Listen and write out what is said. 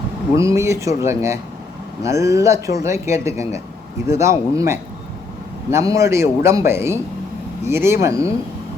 உண்மையை சொல்கிறேங்க, நல்லா சொல்கிறேன், கேட்டுக்கங்க. இதுதான் உண்மை. நம்மளுடைய உடம்பை இறைவன்